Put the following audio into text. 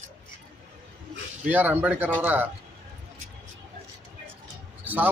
BR. Ambedkar ಅವರ.